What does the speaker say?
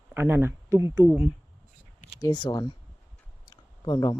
อันนั้นน่ะ ตุ่มๆ เกสร พวงดอก